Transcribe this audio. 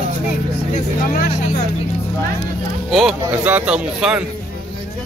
או, אז אתה מוכן?